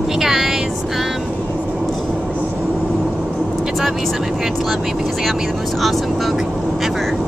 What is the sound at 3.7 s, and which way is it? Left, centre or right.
Vehicle, centre.